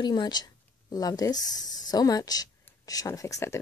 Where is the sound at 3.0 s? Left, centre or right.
Left.